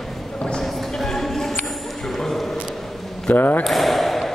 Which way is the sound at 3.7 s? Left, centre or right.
Centre.